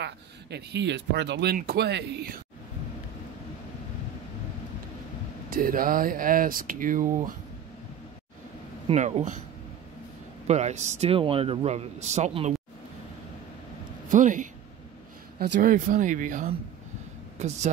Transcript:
And he is part of the Lin Kuei. Did I ask you? No. But I still wanted to rub salt in the... Funny. That's very funny, Bi-Han. Because